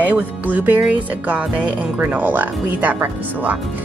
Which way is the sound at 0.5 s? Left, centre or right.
Right.